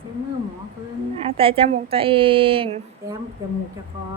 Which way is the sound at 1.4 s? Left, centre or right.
Centre.